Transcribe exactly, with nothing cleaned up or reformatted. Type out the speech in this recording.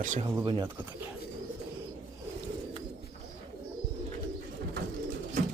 Перше голубенятко таке.